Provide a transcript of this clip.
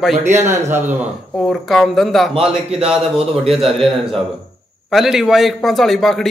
भाई? बढ़िया नायन साहब जमा। और काम धंधा? मालिक की दात है, बहुत बढ़िया चल रहा है नायन साहब। पहले वा 1.5 वाली बाखड़ी।